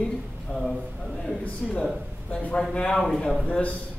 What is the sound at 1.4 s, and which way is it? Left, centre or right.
Speech, centre.